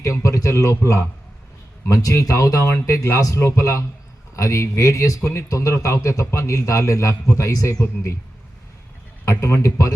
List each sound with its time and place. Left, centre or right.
0.0 s speech: left
9.2 s speech: left